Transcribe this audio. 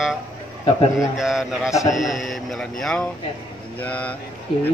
Generasi milenial, hanya.